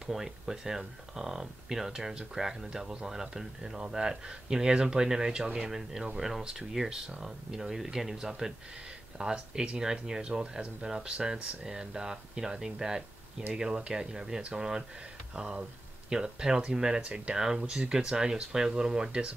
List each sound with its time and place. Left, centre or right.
0.1 s speech: centre